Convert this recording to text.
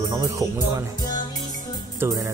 Nó mới khủng đấy các bạn này. Từ này là.